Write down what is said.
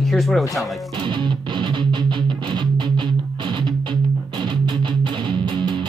Here's what it would sound like.